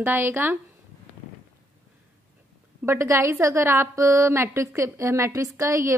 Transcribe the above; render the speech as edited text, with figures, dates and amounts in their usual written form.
आएगा। But guys अगर आप मैट्रिक्स का ये